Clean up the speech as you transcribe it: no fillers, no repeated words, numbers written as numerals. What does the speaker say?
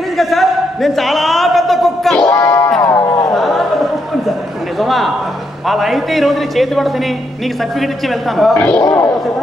కదా సార్, నేను చాలా పెద్ద కుక్క, చాలా పెద్ద కుక్క సార్. నిజమా? అలా అయితే ఈ రోజు నీ చేతి పడ తిని నీకు సర్టిఫికేట్ ఇచ్చి వెళ్తాను.